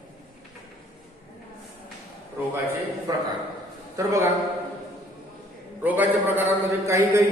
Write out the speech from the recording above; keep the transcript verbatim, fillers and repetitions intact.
रोगाचे प्रकार. तर बघा, रोगाच्या प्रकारांमध्ये काही काही.